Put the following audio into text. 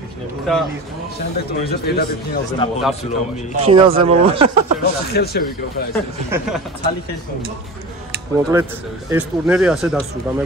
და შემდეგ ტურნირზე პირდაპირ ფინალზე მოვალ, არც ვითამაშებ. ფინალზე მოვალ. ხელს შევიკრობ რა ეს. ცალი ხელს მოვალ. მოკლედ ეს ტურნირი ასე დასრულდა.